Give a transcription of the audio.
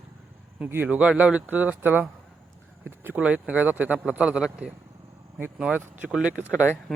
गेलो, गाडी लावली तर रस्त्याला. इथं चिकुला, इथनं काय जाता येत, आपला चालता लागते. इथनं चिकुल एकच कट आहे.